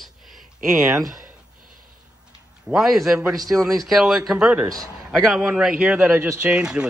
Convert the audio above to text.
And why is everybody stealing these catalytic converters? I got one right here that I just changed. It was